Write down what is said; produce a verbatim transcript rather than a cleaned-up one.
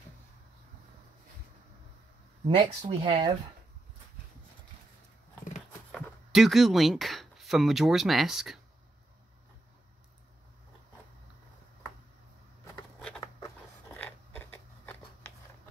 Next we have Dooku Link from Majora's Mask.